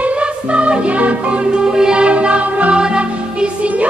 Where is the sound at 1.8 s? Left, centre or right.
Centre.